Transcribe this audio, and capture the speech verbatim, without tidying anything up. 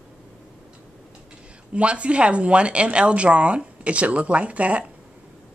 Once you have one milliliter drawn, it should look like that.